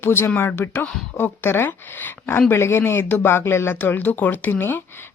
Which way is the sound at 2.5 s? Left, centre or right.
Left.